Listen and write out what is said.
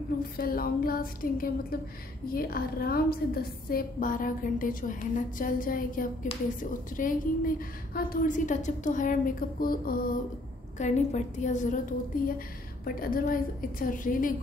Proof है, long lasting है, मतलब ये आराम से 10 से 12 घंटे जो है ना चल जाएगी, आपके फेस से उतरेगी नहीं। हाँ, थोड़ी सी टचअप तो हर मेकअप को करनी पड़ती है, ज़रूरत होती है, but otherwise it's a really।